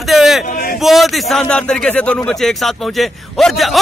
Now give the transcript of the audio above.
हुए बहुत ही शानदार तरीके से दोनों बच्चे एक साथ पहुंचे और।